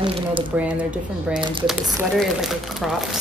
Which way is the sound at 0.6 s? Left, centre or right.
Centre.